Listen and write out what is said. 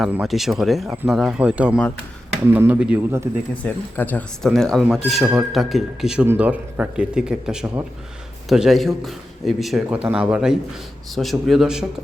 আলমাটি শহরে। আপনারা হয়তো আমার অন্যান্য ভিডিওগুলোতে দেখেছেন কাজাখস্তানের আলমাটি শহরটা কি সুন্দর প্রাকৃতিক একটা শহর। তো যাই হোক, এই বিষয়ে কথা না বাড়াই। সো সুপ্রিয় দর্শক,